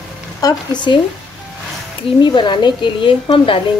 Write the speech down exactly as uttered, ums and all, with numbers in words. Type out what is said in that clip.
अब इसे क्रीमी बनाने के लिए हम डालेंगे।